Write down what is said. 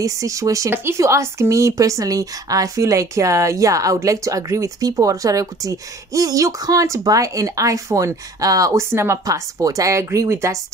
This situation. But if you ask me personally, I feel like, yeah, I would like to agree with people vari kutaura kuti you can't buy an iPhone usina mapassport. I agree with that.